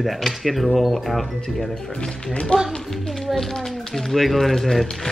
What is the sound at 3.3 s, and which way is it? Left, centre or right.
Speech, centre.